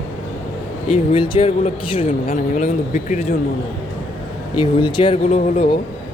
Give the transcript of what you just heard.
এই হুইল চেয়ারগুলো কিসের জন্য জানেন? এগুলো কিন্তু বিক্রির জন্য না। এই হুইল চেয়ারগুলো হলো।